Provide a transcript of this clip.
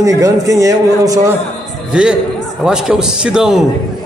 Me engano, quem é, eu só ver, eu acho que é o Sidão.